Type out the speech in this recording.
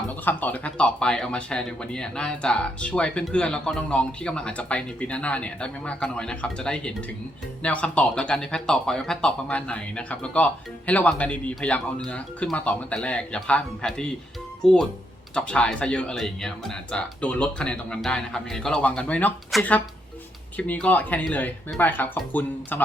แล้วก็คำตอบที่แพทตอบไปเอามาแชร์ในวันนี้น่าจะช่วยเพื่อนๆ แล้วก็น้องๆ ที่กำลังอาจจะไปในปีหน้าๆเนี่ยได้ไม่มากก็น้อยนะครับ จะได้เห็นถึงแนวคำตอบแล้วกันในแพทตอบไปว่าแพทตอบประมาณไหนนะครับ แล้วก็ให้ระวังกันดีๆ พยายามเอาเนื้อขึ้นมาตอบตั้งแต่แรก อย่าพลาดเหมือนแพทที่พูดจับฉ่ายซะเยอะอะไรอย่างเงี้ย มันอาจจะโดนลดคะแนนตรงนั้นได้นะครับ ยังไงก็ระวังกันด้วยเนาะโอเคครับ คลิปนี้ก็แค่นี้เลย บ๊ายบายครับ ขอบคุณสำหรับ